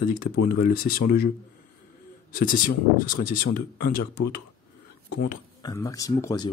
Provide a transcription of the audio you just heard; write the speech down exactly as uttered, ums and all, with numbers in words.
Addict pour une nouvelle session de jeu. Cette session, ce sera une session de un jackpot contre un Maximo Croisière.